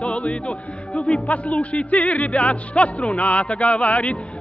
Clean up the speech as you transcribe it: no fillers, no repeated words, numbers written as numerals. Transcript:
Иду. Вы послушайте, ребят, что струна-то говорит.